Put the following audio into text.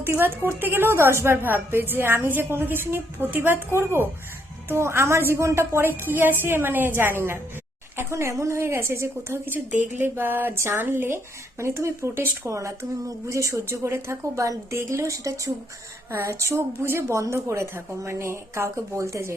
প্রতিবাদ করতে গেলেও 10 বার ভাববে যে আমি যে কোনো কিছু নিয়ে প্রতিবাদ করব তো আমার জীবনটা পরে কি আছে মানে জানি না। এখন এমন হয়ে গেছে যে কোথাও কিছু দেখলে বা জানলে মানে তুমি প্রোটেস্ট করো না, তুমি মুখ বুজে সহ্য করে থাকো, বা দেখলেও সেটা চোখ বুজে বন্ধ করে থাকো, মানে কাউকে বলতে যে।